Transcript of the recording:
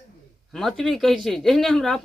हम एतबी कहै छी, जहने हमरा।